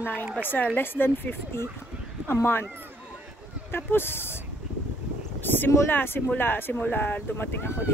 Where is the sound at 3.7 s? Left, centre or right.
Left.